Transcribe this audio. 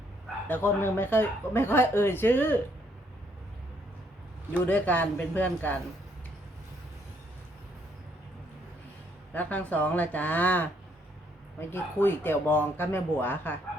แต่คนหนึ่งไม่ค่อยเอ่ยชื่อ อยู่ด้วยกันเป็นเพื่อนกัน รักทั้งสองละจ้า เมื่อกี้คุยแจ่วบองกับแม่บัวค่ะ